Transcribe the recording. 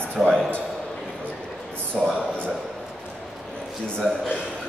Destroyed because the soil is a.